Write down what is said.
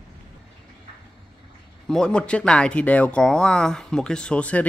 Mỗi một chiếc đài thì đều có một cái số series.